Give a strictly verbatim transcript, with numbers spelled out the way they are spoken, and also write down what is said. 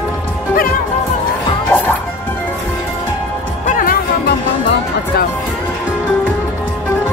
Let's go.